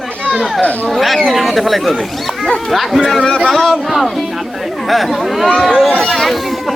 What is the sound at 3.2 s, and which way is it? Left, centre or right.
Speech, centre.